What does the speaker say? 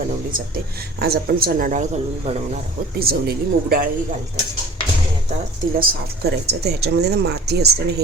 बनवली जाते. आज आपण चणा डाळ घालून बनवणार आहोत. भिजवलेली मूगडाळही घालतात. आणि आता तिला साफ करायचं. तर ह्याच्यामध्ये ना माती असते आणि हे.